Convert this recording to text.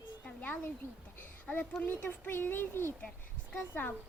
Підставляли вітер, але помітив пильний вітер, сказав.